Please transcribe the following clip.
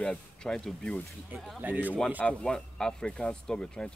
We are trying to build the one African store we're trying to.